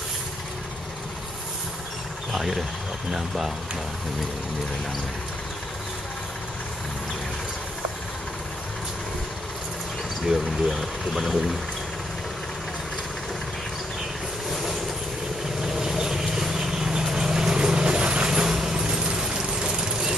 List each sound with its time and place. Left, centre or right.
2.3 s speech: centre
10.2 s speech: centre
15.6 s vehicle: centre